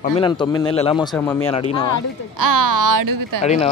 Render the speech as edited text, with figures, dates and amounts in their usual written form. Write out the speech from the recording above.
Mummy నన్ను 9 నెలలు ఎలా మోసావు మమ్మీ అని అడిగినావా? అడుగుతాను. అడిగినావా?